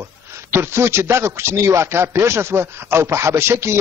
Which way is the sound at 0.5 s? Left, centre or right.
Right.